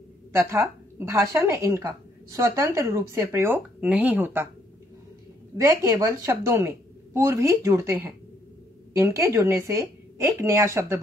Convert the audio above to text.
तथा भाषा में इनका स्वतंत्र रूप से प्रयोग नहीं होता। वे केवल शब्दों में पूर्व ही जुड़ते हैं। इनके जुड़ने से एक नया शब्द।